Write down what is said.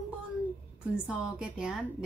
성분 분석에 대한.